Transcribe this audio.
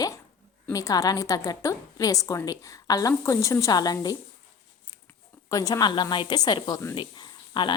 మీ కారానికి తగ్గట్టు వేసుకోండి. అల్లం కొంచెం చాలండి, కొంచెం అల్లం అయితే సరిపోతుంది. అలా.